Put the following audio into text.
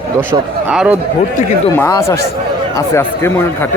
দর্শক, আরও ভর্তি কিন্তু মাছ আছে আজকে ময়ূরঘাটে।